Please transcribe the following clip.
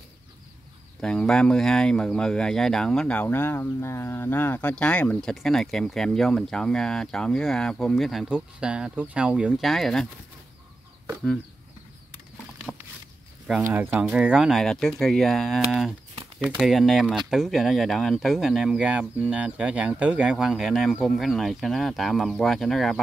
Tầng 32 10 10 giai đoạn bắt đầu nó có trái rồi mình xịt cái này kèm kèm vô, mình chọn với phun với thằng thuốc sâu dưỡng trái rồi đó. Ừ. Còn cái gói này là trước khi anh em mà tưới rồi đó, giai đoạn anh tưới anh em ra trở sang tưới gãy khoan thì anh em phun cái này cho nó tạo mầm hoa cho nó ra.